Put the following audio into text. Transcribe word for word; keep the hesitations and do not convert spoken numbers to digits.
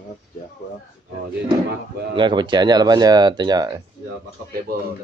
Oh, dia mak. Ngai ke pecahnya lepas nya tanya. Ya, bakal table.